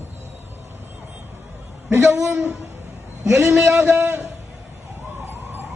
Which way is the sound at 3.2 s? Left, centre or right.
Right.